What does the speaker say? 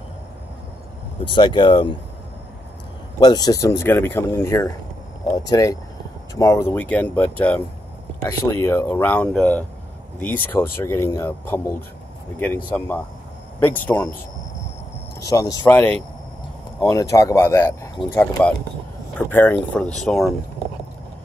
Looks like weather system is going to be coming in here today, tomorrow, the weekend, but actually around the East Coast, they're getting pummeled. They're getting some big storms. So on this Friday, I want to talk about that. I want to talk about preparing for the storm.